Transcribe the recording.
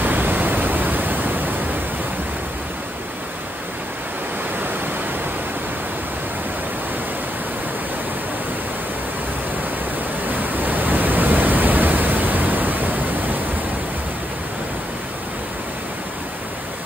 (no speech)